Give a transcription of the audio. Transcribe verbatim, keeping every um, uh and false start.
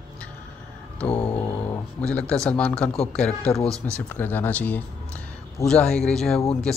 तो मुझे लगता है सलमान खान को अब कैरेक्टर रोल्स में शिफ्ट कर जाना चाहिए। पूजा हेगड़े जो है वो उनके।